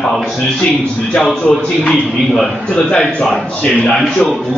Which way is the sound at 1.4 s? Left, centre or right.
Centre.